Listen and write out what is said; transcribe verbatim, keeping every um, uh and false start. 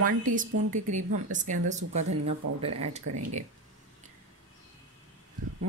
One teaspoon के करीब हम इसके अंदर सूखा धनिया पाउडर ऐड करेंगे।